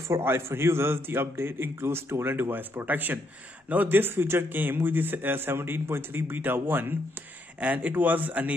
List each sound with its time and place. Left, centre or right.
0.1 s a man's voice: right